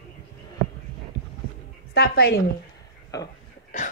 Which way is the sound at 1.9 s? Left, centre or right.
Left.